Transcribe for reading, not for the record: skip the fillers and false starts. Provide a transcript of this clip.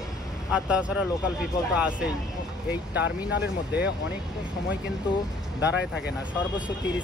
আর তাছাড়া local people তো আছেই। এই টার্মিনালের মধ্যে অনেকটা সময় কিন্তু দাঁড়ায় থাকে না, সর্বোচ্চ 30।